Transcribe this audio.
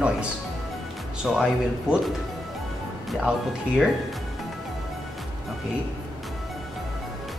Noise. So I will put the output here. Okay.